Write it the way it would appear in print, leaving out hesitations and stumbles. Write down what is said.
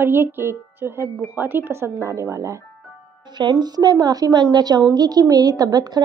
और ये केक जो है बहुत ही पसंद आने वाला है। फ्रेंड्स, मैं माफ़ी मांगना चाहूँगी कि मेरी तबीयत ख़राब।